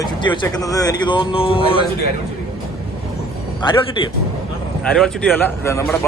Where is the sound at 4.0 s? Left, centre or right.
Centre.